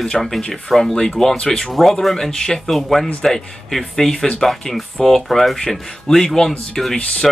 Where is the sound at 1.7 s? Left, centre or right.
Centre.